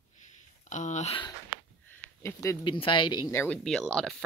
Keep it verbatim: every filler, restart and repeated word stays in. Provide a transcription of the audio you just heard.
Uh, if they'd been fighting, there would be a lot of